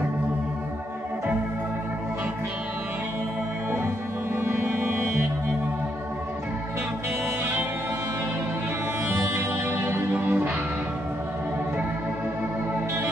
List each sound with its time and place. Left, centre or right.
4.4 s music: right
9.1 s music: right
10.1 s music: right